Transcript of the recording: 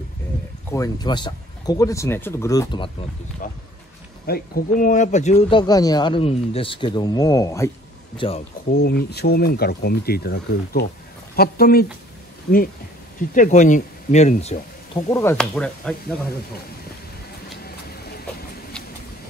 公園に来ました。ここですね、ちょっとぐるっと回ってもらっていいですか。はい、ここもやっぱ住宅街にあるんですけども、はい、じゃあこう正面からこう見ていただけると、パッと見にちっちゃい公園に見えるんですよ。ところがですね、これ、はい、中入りましょう。